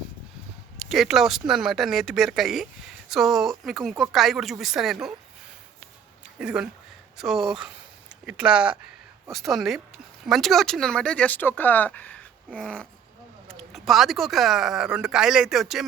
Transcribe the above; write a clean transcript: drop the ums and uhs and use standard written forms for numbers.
ఇట్లా వస్తుందన్నమాట నేతి బీరకాయ. సో మీకు ఇంకొక కాయ కూడా చూపిస్తాను నేను. ఇదిగోండి. సో ఇట్లా వస్తుంది, మంచిగా వచ్చిందనమాట. జస్ట్ ఒక పాదికి ఒక 2 కాయలు అయితే వచ్చాయి.